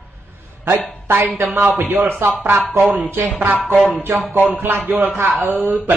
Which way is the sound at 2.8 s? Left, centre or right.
Centre.